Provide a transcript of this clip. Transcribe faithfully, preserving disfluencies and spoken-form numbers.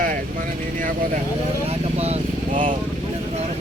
ಯಜಮಾನ ನೀನೇ ಆಗೋದ. ಯಾಕಪ್ಪ?